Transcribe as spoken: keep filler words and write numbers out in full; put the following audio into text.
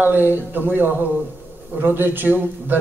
До моїх родичів.